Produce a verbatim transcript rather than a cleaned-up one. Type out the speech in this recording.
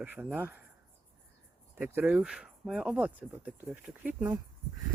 Proszę na te, które już mają owoce, bo te, które jeszcze kwitną,